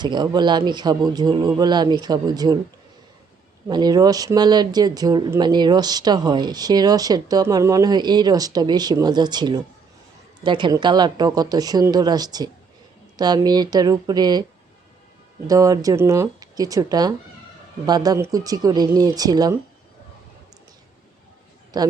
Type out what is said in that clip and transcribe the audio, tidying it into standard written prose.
ও বলে আমি খাবো ঝোল, ও বলে আমি খাবো ঝোল। মানে রসমালাইয়ের যে ঝোল, মানে রসটা হয়, সে রসের তো আমার মনে হয় এই রসটা বেশি মজা ছিল। দেখেন কালারটাও কত সুন্দর আসছে। তো আমি এটার উপরে দেওয়ার জন্য কিছুটা বাদাম কুচি করে নিয়েছিলাম। তো।